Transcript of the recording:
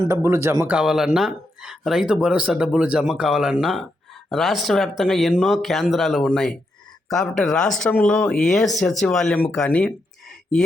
డబ్బులు జమ కావాలన్నా, రైతు భరోసా డబ్బులు జమ కావాలన్నా రాష్ట్ర వ్యాప్తంగా ఎన్నో కేంద్రాలు ఉన్నాయి. కాబట్టి రాష్ట్రంలో ఏ సచివాలయం కానీ ఏ.